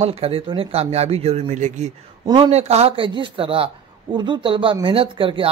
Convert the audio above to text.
अमल करें तो उन्हें कामयाबी जरूर मिलेगी। उन्होंने कहा कि जिस तरह उर्दू तलबा मेहनत करके।